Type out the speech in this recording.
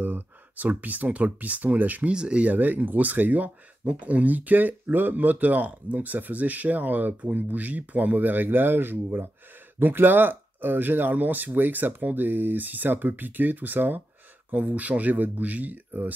sur le piston, entre le piston et la chemise, et il y avait une grosse rayure. Donc on niquait le moteur. Donc ça faisait cher pour une bougie, pour un mauvais réglage, ou voilà. Donc là, généralement, si vous voyez que ça prend des... Si c'est un peu piqué, tout ça, quand vous changez votre bougie,